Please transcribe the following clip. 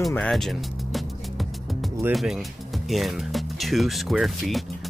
Imagine living in 2 square feet?